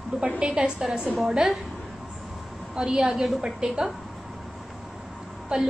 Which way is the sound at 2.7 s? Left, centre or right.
Centre.